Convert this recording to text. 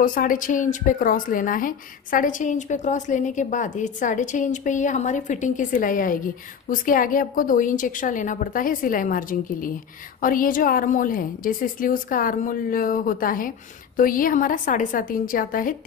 तो 6.5 इंच पे क्रॉस लेना है। 6.5 इंच पे क्रॉस लेने के बाद ये 6.5 इंच पे ये हमारी फिटिंग की सिलाई आएगी। उसके आगे आपको 2 इंच एक्स्ट्रा लेना पड़ता है सिलाई मार्जिन के लिए। और ये जो आर्मोल है, जैसे स्लीव्स का आर्मोल होता है, तो ये हमारा 7.5 इंच आता है।